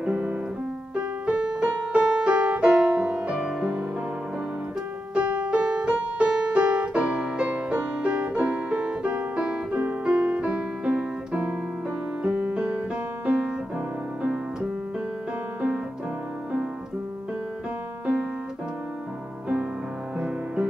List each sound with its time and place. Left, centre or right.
0.0 s piano: centre
0.9 s keyboard: right
3.0 s music: centre
5.1 s music: right